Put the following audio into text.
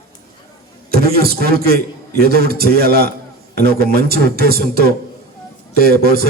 తిరిగి స్కూల్కి ఏదో ఒకటి చేయాలా అని ఒక మంచి ఉద్దేశంతో, అంటే బహుశా.